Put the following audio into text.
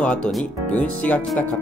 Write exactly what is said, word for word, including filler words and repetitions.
の後に分詞が来た。